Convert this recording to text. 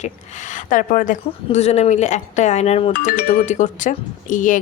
তারপরে দেখো দুজনে মিলে একটা আয়নার মধ্যে গুতোগুতি করছে। ইয়ে।